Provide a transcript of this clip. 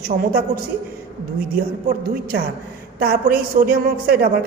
সমতা করছি, 2 দেওয়ার পর 2 4। তারপরে এই সোডিয়াম অক্সাইড আবার।